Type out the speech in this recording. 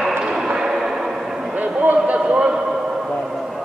Трибун також.